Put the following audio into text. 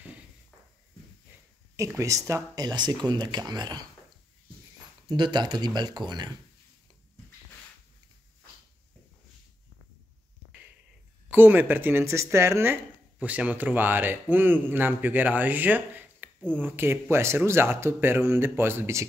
E questa è la seconda camera, dotata di balcone. Come pertinenze esterne possiamo trovare un ampio garage che può essere usato per un deposito di biciclette.